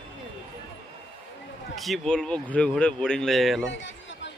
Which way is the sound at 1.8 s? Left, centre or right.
Centre.